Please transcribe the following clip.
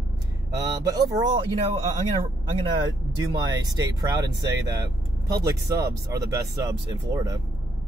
But overall, you know, I'm gonna do my state proud and say that Publix subs are the best subs in Florida.